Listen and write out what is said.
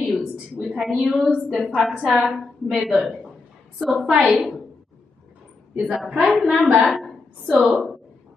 Used. We can use the factor method. So 5 is a prime number, so